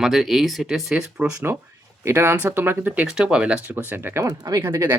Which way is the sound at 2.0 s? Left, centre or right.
Right.